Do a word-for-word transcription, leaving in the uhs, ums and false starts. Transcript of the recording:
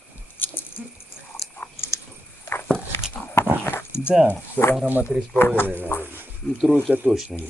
Да, килограмма три с половиной, наверное. Ну, тройка точно есть.